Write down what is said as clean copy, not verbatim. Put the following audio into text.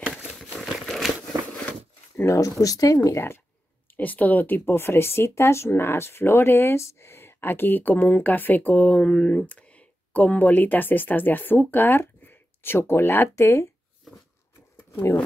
No os guste, mirar. Es todo tipo fresitas, unas flores, aquí como un café con bolitas de estas de azúcar, chocolate.